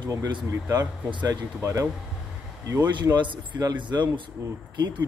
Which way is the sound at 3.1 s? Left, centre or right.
Right.